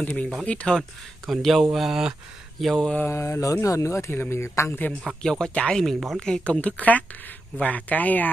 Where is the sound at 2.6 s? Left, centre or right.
Centre.